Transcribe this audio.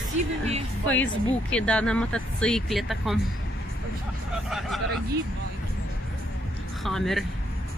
В Фейсбуке, да, на мотоцикле таком. Дорогие байки. Хаммер.